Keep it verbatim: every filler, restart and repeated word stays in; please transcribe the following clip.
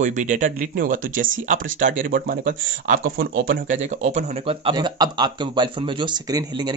कोई भी data delete नहीं होगा। तो जैसे ही आप रिस्टार्ट या रिबूट मारने के बाद आपका फोन ओपन होकर जाएगा। ओपन होने के बाद अब अब आपके मोबाइल फोन में जो स्क्रीन हीलिंग।